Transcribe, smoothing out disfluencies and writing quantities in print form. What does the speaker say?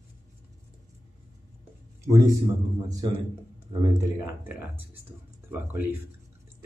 Buonissima profumazione, veramente elegante ragazzi, questo tabacco Leaf.